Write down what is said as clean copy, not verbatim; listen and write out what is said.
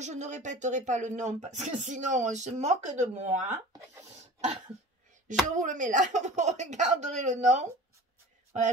Je ne répéterai pas le nom parce que sinon on se moque de moi. Je vous le mets là, vous regarderez le nom. Voilà,